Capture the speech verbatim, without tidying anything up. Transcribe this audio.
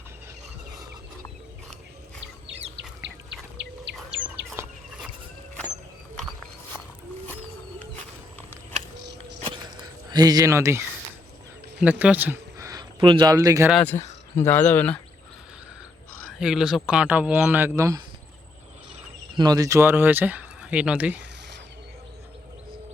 এই যে নদী দেখতে পাচ্ছেন, পুরো জাল দিয়ে ঘেরা আছে, যাওয়া যাবে না। এগুলো সব কাঁটা বন একদম। নদী জোয়ার হয়েছে এই নদী।